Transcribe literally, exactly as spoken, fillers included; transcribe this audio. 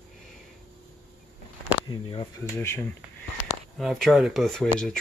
In the off position. And I've tried it both ways. I